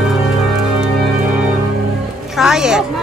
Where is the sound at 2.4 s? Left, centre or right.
Centre.